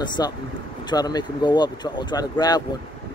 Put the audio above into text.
Or something and try to make them go up or try to grab one.